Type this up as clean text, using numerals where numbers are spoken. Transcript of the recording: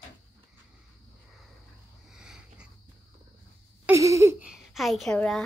Hi, Coda.